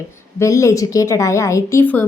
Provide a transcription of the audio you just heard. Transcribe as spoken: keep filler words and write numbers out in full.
Well educated ആയ I T firm.